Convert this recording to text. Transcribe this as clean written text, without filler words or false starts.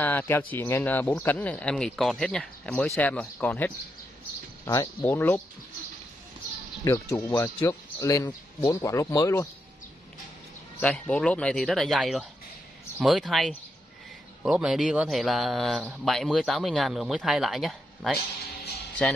Keo chỉ nên 4 cấn em nghĩ còn hết nha, em mới xem rồi, còn hết. Đấy, 4 lốp được chủ trước lên 4 quả lốp mới luôn. Đây, 4 lốp này thì rất là dày rồi, mới thay. Lốp này đi có thể là 70-80 ngàn nữa mới thay lại nhá. Đấy. Xe.